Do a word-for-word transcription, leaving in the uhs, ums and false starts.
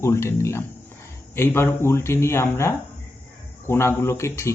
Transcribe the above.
উল্টে নিলাম। এইবার উল্টে নিয়ে আমরা কোনাগুলোকে ঠিক।